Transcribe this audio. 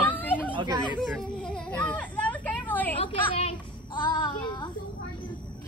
I'll get later. That was kind of hilarious. Okay, thanks.